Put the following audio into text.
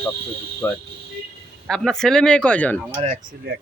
সবচেয়ে দুঃখ আর কি। আপনার ছেলে মেয়ে কয়জন? আমার এক ছেলে এক।